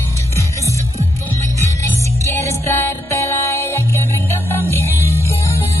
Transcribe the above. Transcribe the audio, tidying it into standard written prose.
Yo te desocupo mañana y si quieres traértela a ella que venga también.